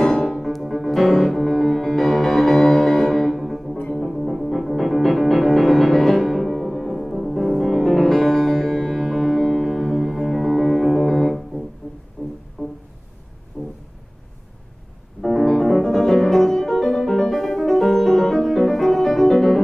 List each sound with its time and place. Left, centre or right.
0.0 s music: centre
11.8 s music: centre
12.6 s music: centre
13.6 s a sound: left
15.2 s music: centre